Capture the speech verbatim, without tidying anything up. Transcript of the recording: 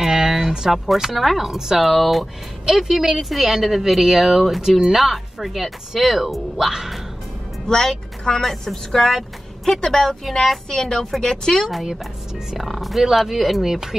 And stop horsing around. So if you made it to the end of the video, do not forget to like, comment, subscribe, hit the bell if you're nasty, and don't forget to tell your besties, y'all. We love you and we appreciate